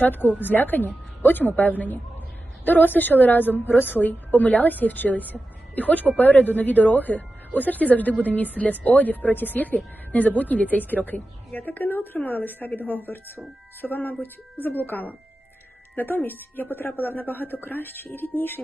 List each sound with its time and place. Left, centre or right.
0.0 s speech: left